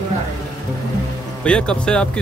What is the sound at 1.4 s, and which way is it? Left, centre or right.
Speech, centre.